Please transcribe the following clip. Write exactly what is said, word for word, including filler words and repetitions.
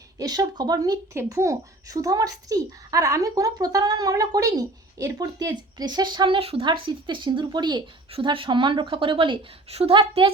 এসব খবর মিথ্যে, ভুয়ো। সুধা আমার স্ত্রী, আর আমি কোনো প্রতারণার মামলা করিনি। এরপর তেজ প্রেসের সামনে সুধার স্মৃতিতে সিঁদুর পরিয়ে সুধার সম্মান রক্ষা করে বলে, সুধা তেজ।